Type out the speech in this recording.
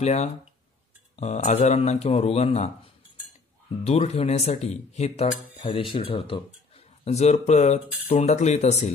आपल्या आजारांना किंवा रोगांना दूर ठेवण्यासाठी हे ताक फायदेशीर ठरतं. जर तोंडातलं येत असेल.